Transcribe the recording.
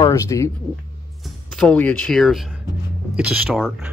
As far as the foliage here, it's a start.